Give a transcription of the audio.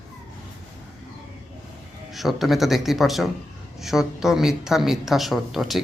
সত্য মিথ্যা দেখতেই পারছো, সত্য মিথ্যা মিথ্যা সত্য, ঠিক।